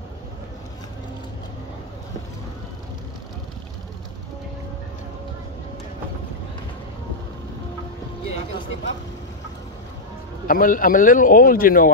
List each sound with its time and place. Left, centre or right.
10.4 s a man's voice: left